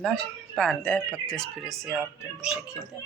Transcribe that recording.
Ben de patates püresi yaptım bu şekilde.